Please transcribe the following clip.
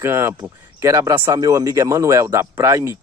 Campo. Quero abraçar meu amigo Emanuel da Prime.